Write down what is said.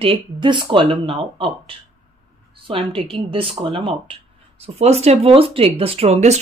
Take this column now out. So I am taking this column out. So first step was take the strongest